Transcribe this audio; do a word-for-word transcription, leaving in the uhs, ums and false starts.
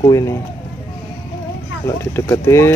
Ini kalau dideketin.